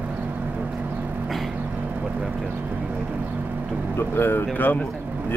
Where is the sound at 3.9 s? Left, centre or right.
Left.